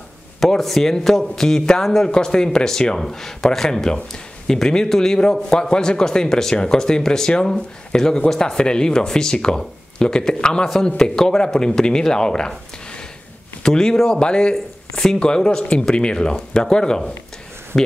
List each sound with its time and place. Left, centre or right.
0.4 s a man's voice: centre